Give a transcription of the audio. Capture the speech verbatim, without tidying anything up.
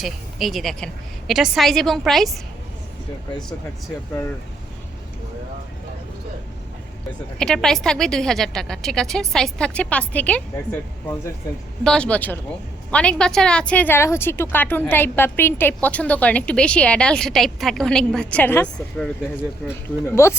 এই যে দেখেন, এটার সাইজ এবং প্রাইস। এটার প্রাইসটা থাকছে আপনার প্রাইসটা থাকছে এটার প্রাইস থাকবে দুই হাজার টাকা, ঠিক আছে। সাইজ থাকছে পাঁচ থেকে back side, front side same. দশ বছর। অনেক বাচ্চারা আছে যারা হচ্ছে একটু কার্টুন টাইপ বা প্রিন্ট টাইপ পছন্দ করেন, একটু বেশি অ্যাডাল্ট টাইপ থাকে অনেক বাচ্চারা। আপনার দেখা যায় আপনার two in both.